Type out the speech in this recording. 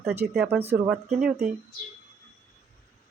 आता जिथे आपण सुरुवात केली होती.